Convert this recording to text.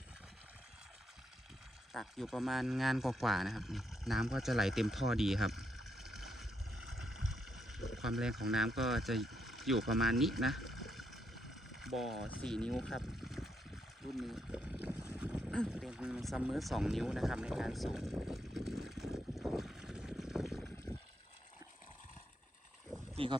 ตักอยู่ประมาณงานกว่าๆนะครับนี่น้ำก็จะไหลเต็มท่อดีครับ ความแรงของน้ำก็จะอยู่ประมาณนี้นะ บ่อ4 นิ้วครับ รุ่นนี้ เป็น submerse 2 นิ้วนะครับในการสูบ นี่ก็